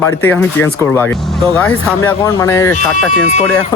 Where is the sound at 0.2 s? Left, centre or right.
Centre.